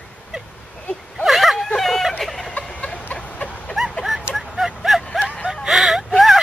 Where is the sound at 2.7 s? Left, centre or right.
Left.